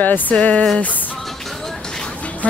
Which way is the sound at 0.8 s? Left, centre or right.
Left.